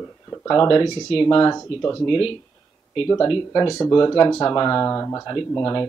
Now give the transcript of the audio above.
Kalau dari sisi Mas Ito sendiri, itu tadi kan disebutkan sama Mas Adit mengenai